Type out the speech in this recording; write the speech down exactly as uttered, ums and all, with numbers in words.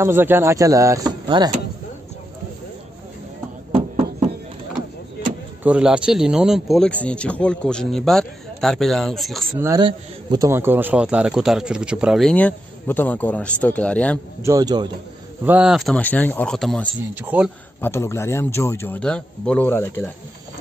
Ekan akalar. Mana. Ko'ringlarchi, linoleum, polix, чехол, кожаный bar, torpedalarning ustki qismlari, bu tomon ko'rinish holatlari ko'tarib turguvchi управление, bu tomon ko'rinish stoykalari ham joy-joyida. Va avtomashinaning orqa tomon чехол, patologlari ham joy-joyida bo'laveradi akalar.